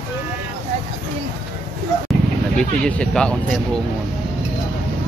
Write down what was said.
Nabisi jud siya kaon sa iyang buongon.